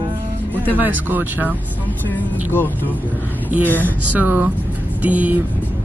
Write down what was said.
Whatever it's called, sha. Something gold though. Yeah, so the